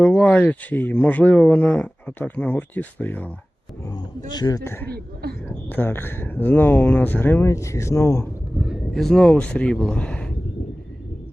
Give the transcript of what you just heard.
Вбиваючи її. Можливо, вона отак на гурті стояла. О, чуєте? Так, знову у нас гримить і знову срібло.